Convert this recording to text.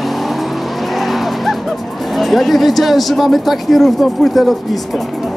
Ja nie wiedziałem, że mamy tak nierówną płytę lotniska.